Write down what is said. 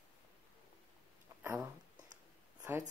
Aber falls